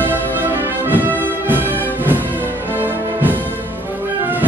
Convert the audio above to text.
(no speech)